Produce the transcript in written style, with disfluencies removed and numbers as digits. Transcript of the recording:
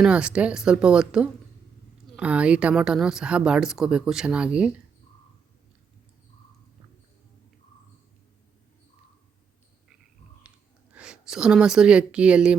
ಅಷ್ಟೇ ಸ್ವಲ್ಪ ಹೊತ್ತು ಈ ಟೊಮೊಟೊನೂ ಸಹ ಬಾಡಿಸ್ಕೋಬೇಕು ಚೆನ್ನಾಗಿ. ಸೋನಾ ಮಸೂರಿ ಅಕ್ಕಿಯಲ್ಲಿ.